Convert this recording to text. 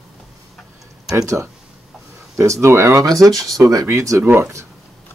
Enter. There's no error message, so that means it worked.